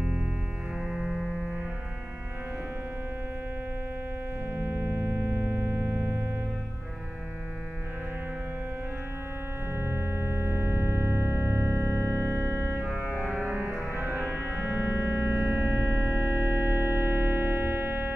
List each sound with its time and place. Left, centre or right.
0.0 s music: centre
0.7 s music: centre
1.1 s music: left
4.5 s music: right
9.7 s music: right
13.4 s music: right